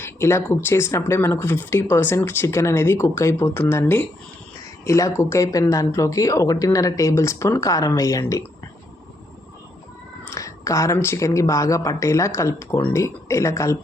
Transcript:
ఇలా కుక్ చేసినప్పుడే మనకు 50% చికెన్ అనేది కుక్ అయిపోతుందండి. ఇలా కుక్ అయిపోయిన దాంట్లోకి 1.5 టేబుల్ స్పూన్ కారం వేయండి. కారం చికెన్కి బాగా పట్టేలా కలుపుకోండి. ఇలా.